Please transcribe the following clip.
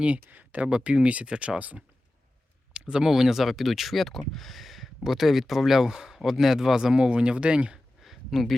Треба півмісяця часу. Замовлення зараз підуть швидко, бо то я відправляв одне-два замовлення в день. Ну,